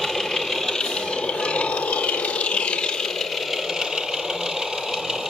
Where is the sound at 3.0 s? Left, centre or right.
Centre.